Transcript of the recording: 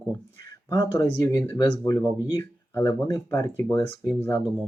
Багато разів він визволював їх, але вони вперті були своїм задумом.